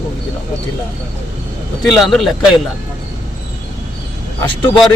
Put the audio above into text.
ಹೋಗಿದ್ದೀನೋ ಗೊತ್ತಿಲ್ಲ. ಗೊತ್ತಿಲ್ಲ ಅಂದರೆ ಲೆಕ್ಕ ಇಲ್ಲ. ಅಷ್ಟು ಬಾರಿ.